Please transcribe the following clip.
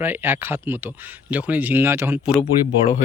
প্রায় এক হাত মতো। যখন এই ঝিঙ্গা যখন পুরোপুরি বড় হয়ে।